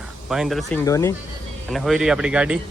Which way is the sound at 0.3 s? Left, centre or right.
Centre.